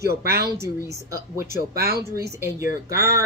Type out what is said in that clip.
Your boundaries, with your boundaries and your guard.